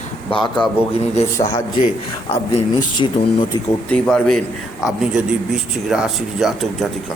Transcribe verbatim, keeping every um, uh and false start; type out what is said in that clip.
ভাতা ভগিনীদের সাহায্যে আপনি নিশ্চিত উন্নতি করতেই পারবেন, আপনি যদি বৃশ্চিক রাশির জাতক জাতিকা।